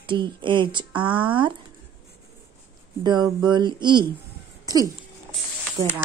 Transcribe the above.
THREE, three. There.